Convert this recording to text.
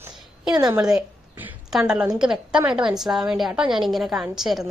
ഇനി നമ്മളിത് കണ്ടല്ലോ, നിങ്ങൾക്ക് വ്യക്തമായിട്ട് മനസ്സിലാവാൻ വേണ്ടിയാട്ടോ ഞാൻ ഇങ്ങനെ കാണിച്ചു തരുന്നത്.